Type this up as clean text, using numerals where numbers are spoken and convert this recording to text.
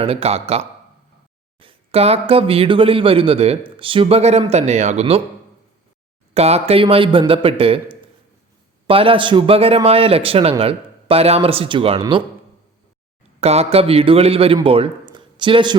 കാക്ക. കാക്ക വീടുകളിൽ വരുന്നത് ശുഭകരം തന്നെയാകുന്നു. കാക്കയുമായി ബന്ധപ്പെട്ട് പല ശുഭകരമായ ലക്ഷണങ്ങൾ പരാമർശിച്ചു കാണുന്നു. കാക്ക വീടുകളിൽ വരുമ്പോൾ ചില